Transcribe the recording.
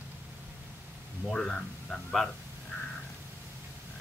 More than Bart.